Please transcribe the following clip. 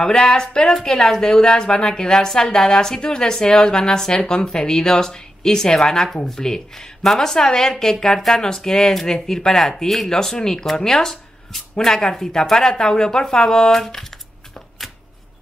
Sabrás, pero que las deudas van a quedar saldadas y tus deseos van a ser concedidos y se van a cumplir. Vamos a ver qué carta nos quiere decir para ti los unicornios. Una cartita para Tauro, por favor.